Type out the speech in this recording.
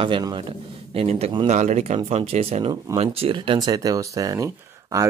అవి అనమాట. నేను ఇంతకుముందు ఆల్రెడీ కన్ఫర్మ్ చేశాను, మంచి రిటర్న్స్ అయితే వస్తాయని. ఆ.